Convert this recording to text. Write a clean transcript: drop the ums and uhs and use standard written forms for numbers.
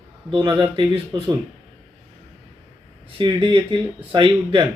2023पासून शिर्डी येथील साई उद्यान.